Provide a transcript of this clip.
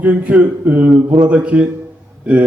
Bugünkü buradaki